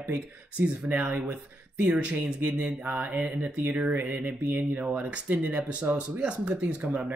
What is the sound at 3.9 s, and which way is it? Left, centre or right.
Speech, right.